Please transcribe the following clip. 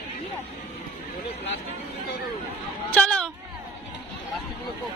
চলো।